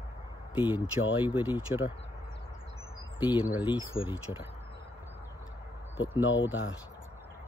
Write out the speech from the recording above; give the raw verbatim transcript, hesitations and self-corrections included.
Be in joy with each other. Be in relief with each other. But know that.